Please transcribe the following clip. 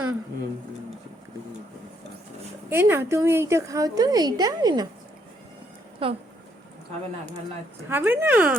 এ না, তুমি এইটা খাও তো, এইটা এ না খাও। খাবে না, ঘাড়। খাবে না।